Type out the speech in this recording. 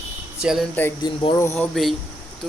চ্যানেলটা একদিন বড় হবেই। তো।